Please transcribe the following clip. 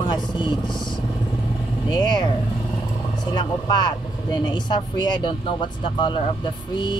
Mga seeds. There. Silang upat. Then, isa free. I don't know what's the color of the free.